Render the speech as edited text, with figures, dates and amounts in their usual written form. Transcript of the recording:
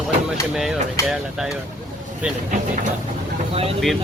Ko naman si Mayor, eh, kaya lang tayo kasi nagtitinda.